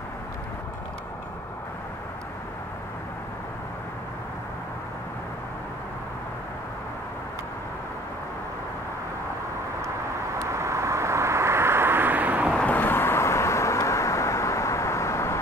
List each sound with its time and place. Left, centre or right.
10.4 s vehicle: right
12.5 s vehicle: left